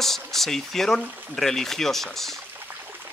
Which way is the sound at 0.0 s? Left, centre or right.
Centre.